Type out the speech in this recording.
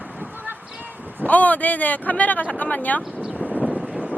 네네. 카메라가 잠깐만요.